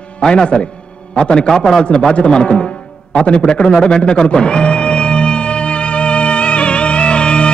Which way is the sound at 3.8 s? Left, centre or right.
Left.